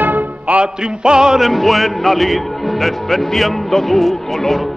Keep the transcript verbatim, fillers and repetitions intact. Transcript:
A triunfar en buena lid, defendiendo tu color.